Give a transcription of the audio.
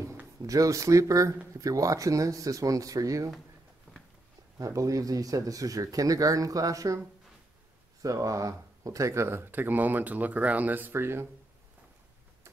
Joe Sleeper, if you're watching this, this one's for you. I believe that you said this was your kindergarten classroom. So we'll take a moment to look around this for you.